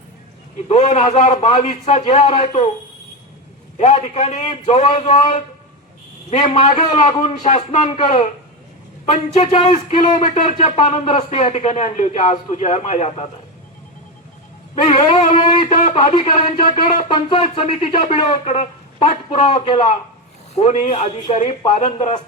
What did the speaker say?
की 2022चा GR आहे तो. या ठिकाणी जवळजवळ मी मागे लागून शासनांकडं 45 किलोमीटरचे पानंद रस्ते या ठिकाणी आणले होते. आज तुझ्या माझ्या हातात आहे. मी वेळोवेळी त्या अधिकाऱ्यांच्याकडे, पंचायत समितीच्या बीडीओकडे पाठपुरावा केला. कोणी अधिकारी पानंद रस्ता.